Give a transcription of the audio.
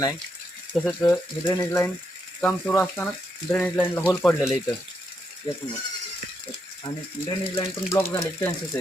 नाही. तसंच ही drainage line काम सुरू असताना ड्रेनेज लाईनला होल पडलेलं आहे इथं यासमोर आणि ड्रेनेज लाईन पण ब्लॉक झाले चान्सेस.